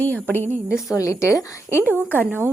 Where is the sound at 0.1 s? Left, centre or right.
Left.